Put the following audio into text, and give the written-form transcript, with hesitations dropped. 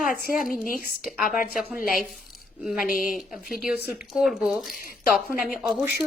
আছে আমি নেক্সট আবার যখন লাইভ মানে ভিডিও শ্যুট করব তখন আমি অবশ্যই।